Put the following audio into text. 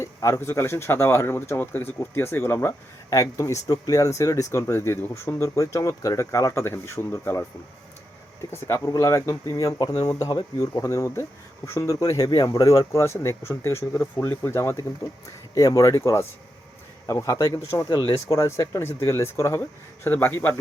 আরও কিছু কালেকশন সাদা বাহারের মধ্যে চমৎকার কিছু কুর্তি আছে, এগুলো আমরা একদম স্টক ক্লিয়ারেন্স সেলে ডিসকাউন্ট প্রাইস দিয়ে দিব। খুব সুন্দর করে চমৎকার, এটা কালারটা দেখেন কি সুন্দর কালারফুল, ঠিক আছে। কাপড়গুলো একদম প্রিমিয়াম কটনের মধ্যে হবে, পিওর কটনের মধ্যে। খুব সুন্দর করে heavy embroidery work করা আছে। নেক পোর্শন থেকে শুরু করে ফুললি ফুল জামাতে কিন্তু এই এমব্রয়ডারি করা আছে এবং হাতায় কিন্তু চমৎকার লেস করা আছে একটা, নিচের দিকে লেস করা হবে, সাথে বাকি পার্ট।